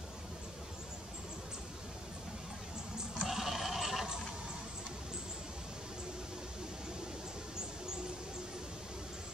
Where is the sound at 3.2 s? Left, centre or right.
Centre.